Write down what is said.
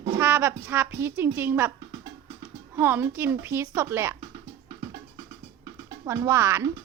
ชาแบบชาพีชจริง ๆ แบบ หอมกลิ่นพีชสดเลยอะ หวานหวาน